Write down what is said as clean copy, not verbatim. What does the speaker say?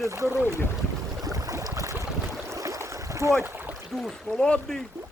Здоров'я. Хоч душ холодний.